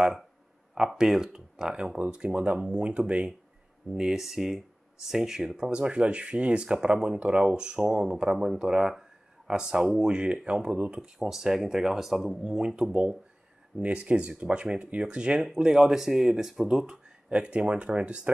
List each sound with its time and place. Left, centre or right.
0.7 s speech: centre; by 3.3 s right
3.9 s speech: centre
10.1 s speech: right
11.1 s speech: centre